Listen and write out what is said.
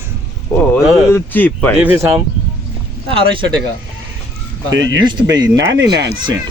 Oh, it's cheap price. Give me some. 250 টাকা। It used to be 99 cents.